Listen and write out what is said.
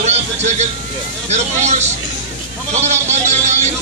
Raffle ticket. And of course, coming up Monday night.